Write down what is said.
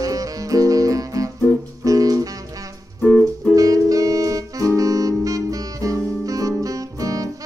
(no speech)